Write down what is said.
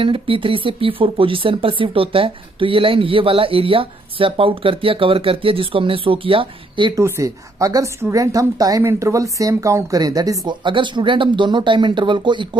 P3 से P4 position पर shift होता है तो ये लाइन ये वाला area swap out करती है, कवर करती है, जिसको हमने शो किया A2 से। अगर स्टूडेंट हम time interval same count करें, that is अगर स्टूडेंट हम दोनों टाइम इंटरवल को इक्वल।